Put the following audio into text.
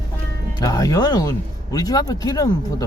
야, 이거는 우리 집 앞에 기름보다.